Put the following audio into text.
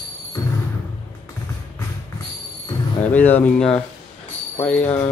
Đấy, bây giờ mình quay.